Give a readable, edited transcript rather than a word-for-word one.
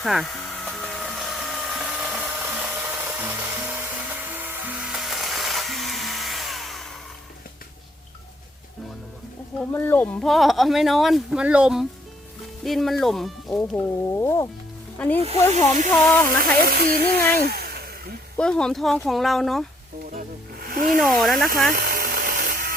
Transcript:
ค่ะ โอ้โห มันหล่มพ่อเอาไม่นอน มันหล่ม ดินมันหล่ม โอ้โห อันนี้กล้วยหอมทองนะคะ FC นี่ไง กล้วยหอมทองของเราเนาะ มีหน่อแล้วนะคะ